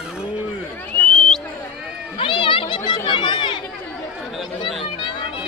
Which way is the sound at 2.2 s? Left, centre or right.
Left.